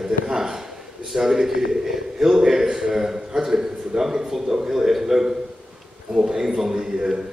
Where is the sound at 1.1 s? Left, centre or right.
Centre.